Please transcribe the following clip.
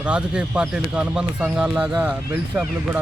రాజకీయ పార్టీలకు అనుబంధ సంఘాల్లాగా బెల్ట్ షాపులకు కూడా.